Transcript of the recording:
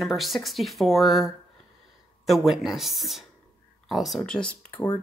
Number 64, The Witness. Also just gorgeous.